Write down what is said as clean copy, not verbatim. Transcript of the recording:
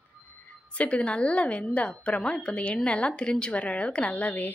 So இப்போ இது நல்லா வெந்த அப்புறமா இப்போ இந்த எண்ணெய்லாம் திரிஞ்சு வர அளவுக்கு நல்லா வேக.